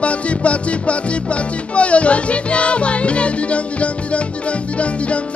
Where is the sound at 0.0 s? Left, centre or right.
Left.